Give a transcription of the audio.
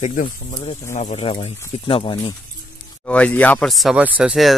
एकदम संभल के चलना पड़ रहा है भाई, इतना पानी। तो भाई यहाँ पर सबसे।